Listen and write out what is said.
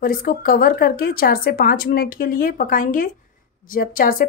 और इसको कवर करके 4 से 5 मिनट के लिए पकाएंगे। जब 4 से